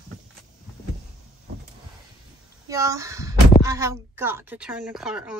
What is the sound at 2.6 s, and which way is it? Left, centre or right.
Speech, centre.